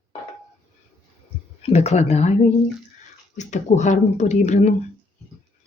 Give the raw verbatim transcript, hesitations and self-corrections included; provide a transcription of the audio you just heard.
Викладаю її ось таку гарну порібрану.